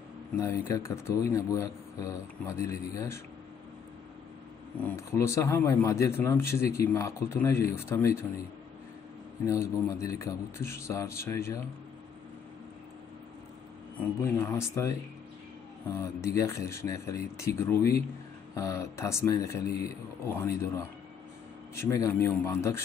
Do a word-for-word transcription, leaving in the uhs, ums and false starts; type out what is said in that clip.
Новинка кирто, ина бо як модели дигаш. Хулоса, ҳамаи моделтон, ҳам чизе ки маъқултон, иҷа ёфта метавонед. Ина бо модели кабуташ, зардша иҷа. Бо ина ҳастай дига хелш, не, хеле тигровый, тасмаи хеле оҳанӣ дора. Чӣ мегӯям, миёнбандак.